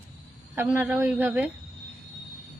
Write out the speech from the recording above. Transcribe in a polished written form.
আপনারাও এইভাবে।